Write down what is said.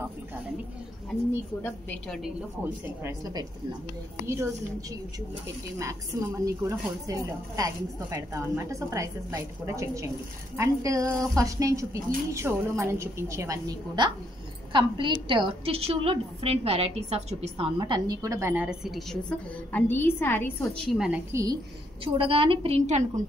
షాపులు కాదండి, అన్నీ కూడా బెటర్ డీల్లో హోల్సేల్ ప్రైస్లో పెడుతున్నాం. ఈ రోజు నుంచి యూట్యూబ్లో పెట్టే మ్యాక్సిమం అన్నీ కూడా హోల్సేల్ ట్యాగింగ్స్తో పెడతాం అనమాట. సో ప్రైసెస్ బయట కూడా చెక్ చేయండి. అండ్ ఫస్ట్ నేను ఈ షోలో మనం చూపించేవన్నీ కూడా కంప్లీట్ టిష్యూలో different varieties of చూపిస్తాం అనమాట. అన్నీ కూడా బనారసి టిష్యూస్. అండ్ ఈ శారీస్ వచ్చి మనకి చూడగానే ప్రింట్ అనుకుంటాం.